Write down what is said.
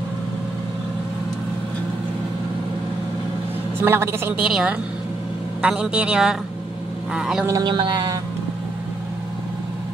Simulan ko dito sa interior. Tan interior, aluminum yung mga